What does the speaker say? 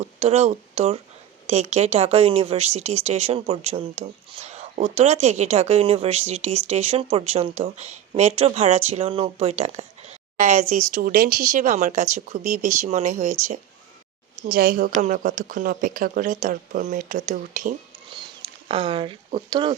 উত্তরা উত্তর থেকে Dhaka university station পর্যন্ত। উত্তরা থেকে ঢাকা ইউনিভার্সিটি স্টেশন পর্যন্ত মেট্রো ভাড়া ছিল 90 টাকা। As a student হিসেবে আমার কাছে খুবই বেশি মনে হয়েছে। যাই হোক, আমরা কতক্ষণ অপেক্ষা করে তারপর মেট্রোতে উঠি। আর উত্তরা।